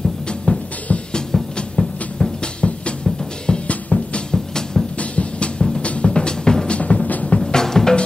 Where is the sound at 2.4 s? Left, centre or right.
Left.